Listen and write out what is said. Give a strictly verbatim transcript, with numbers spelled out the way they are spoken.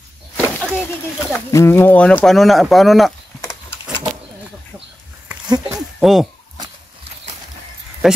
Okay, okay, okay, okay. Mm, oo, ano, paano na, paano na? Oh. Kasi